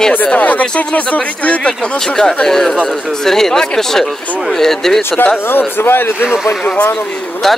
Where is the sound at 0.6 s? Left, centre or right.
Left.